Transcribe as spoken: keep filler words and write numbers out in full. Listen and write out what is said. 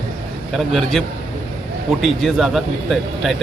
कारण गरजेपोटी जे जागा विकतायत टायटल.